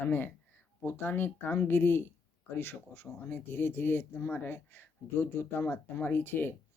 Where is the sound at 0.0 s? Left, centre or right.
Left.